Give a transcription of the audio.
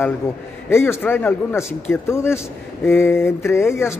Hidalgo. Ellos traen algunas inquietudes, entre ellas,